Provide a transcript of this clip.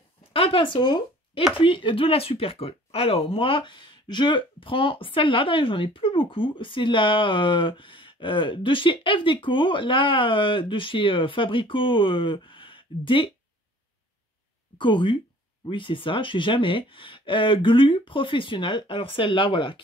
Un pinceau et puis de la super colle. Alors moi, je prends celle-là, d'ailleurs j'en ai plus beaucoup. C'est la de chez FDeco, là de chez Fabrico Decoru. Oui, c'est ça, je sais jamais. Glu professionnel. Alors celle-là, voilà,